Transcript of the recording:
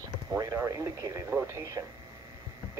Radar indicated rotation.